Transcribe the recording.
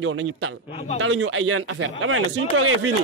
Nañu tal taluñu ay yeneen affaire. Dama ne suñ toogee fii nii.